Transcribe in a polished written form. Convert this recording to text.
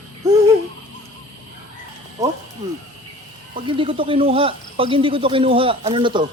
Oh, Pag hindi ko to kinuha, ano na to?